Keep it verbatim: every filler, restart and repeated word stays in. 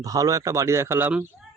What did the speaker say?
ভালো একটা বাড়ি দেখালাম।